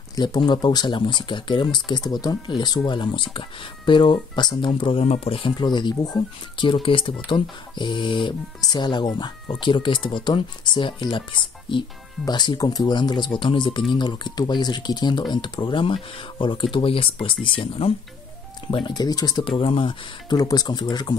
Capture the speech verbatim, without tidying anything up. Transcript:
le ponga pausa a la música, queremos que este botón le suba a la música. Pero pasando a un programa, por ejemplo, de dibujo, quiero que este botón eh, sea la goma, o quiero que este botón sea el lápiz. Y vas a ir configurando los botones dependiendo de lo que tú vayas requiriendo en tu programa o lo que tú vayas pues diciendo, ¿no? Bueno, ya dicho, este programa tú lo puedes configurar como